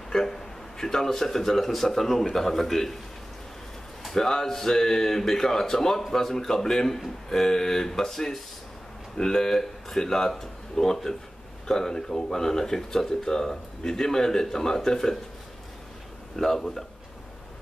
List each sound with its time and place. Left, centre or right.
0.1 s a man's voice: centre
4.1 s speech: centre
16.5 s speech: centre